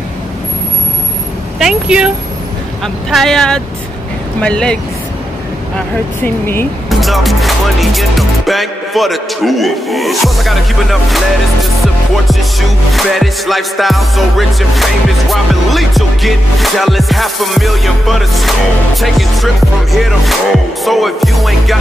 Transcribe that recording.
Thank you. I'm tired. My legs are hurting me. Enough money in the bank for the two of us. Plus I gotta keep enough lettuce to support your shoe fetish lifestyle. So rich and famous, Robin Leach will get jealous. 500,000 for the store. Taking trips from here to Rome. So if you ain't got